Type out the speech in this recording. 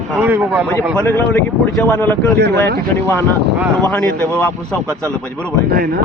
म्हणजे फलक लावलं की पुढच्या वाहनाला कळलं की बा या ठिकाणी वाहन येतंय बाबा, आपण सावकाश चाललं पाहिजे, बरोबर आहे? नाही ना.